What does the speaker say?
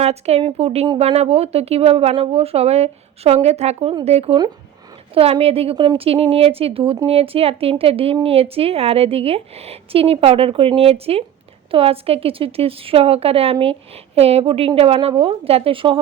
আজকে আমি পুডিং বানাবো, তো কিভাবে বানাবো সবাই সঙ্গে থাকুন, দেখুন। তো আমি এদিকে কোনো চিনি নিয়েছি, দুধ নিয়েছি আর 3টে ডিম নিয়েছি, আর এদিকে চিনি পাউডার করে নিয়েছি। তো আজকে কিছু টিপস সহকারে আমি পুডিংটা বানাবো যাতে সহজ।